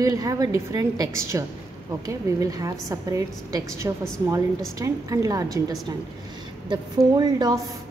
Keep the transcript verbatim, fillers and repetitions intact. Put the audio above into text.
We will have a different texture. Okay, we will have separate texture for small intestine and large intestine. The fold of